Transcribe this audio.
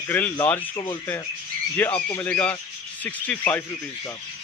Grill large इसको बोलते हैं, ये आपको मिलेगा 65 रुपीज़ का।